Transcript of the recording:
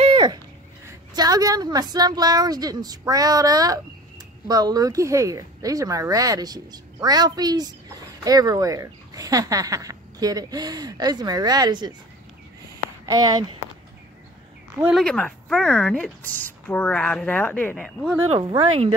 Here. Doggone if my sunflowers didn't sprout up, but looky here. These are my radishes. Ralphie's everywhere. Get it? Those are my radishes. And boy, look at my fern. It sprouted out, didn't it? Boy, a little rain.